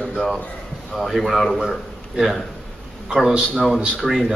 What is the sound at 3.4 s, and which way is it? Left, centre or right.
Speech, centre.